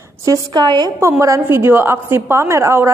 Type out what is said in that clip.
Siskaeee, pemeran video aksi pamer aura.